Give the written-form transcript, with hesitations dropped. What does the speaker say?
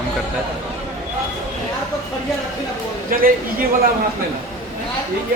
करतायत. चले, ये वाला हाथ लेना। ये।